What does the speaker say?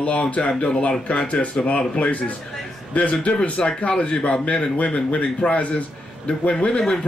A long time, done a lot of contests in a lot of places. There's a different psychology about men and women winning prizes. When women win